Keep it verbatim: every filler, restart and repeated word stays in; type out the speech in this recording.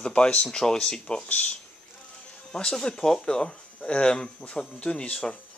The Bison trolley seat box. Massively popular. Um, we've been doing these for